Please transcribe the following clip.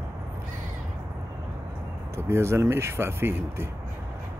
طب يا زلمة اشفع فيه انت.